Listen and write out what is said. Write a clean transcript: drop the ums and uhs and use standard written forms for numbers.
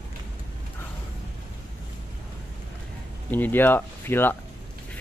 Ini dia villa.